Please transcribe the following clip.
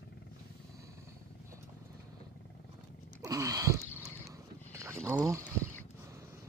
Lagi bro.